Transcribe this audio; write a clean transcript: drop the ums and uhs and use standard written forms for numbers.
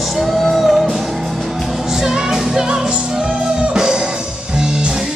树，山高树。